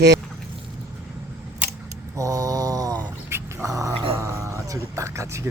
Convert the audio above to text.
저기 딱 같이.